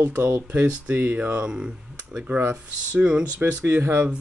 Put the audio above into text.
I'll paste the graph soon. So basically you have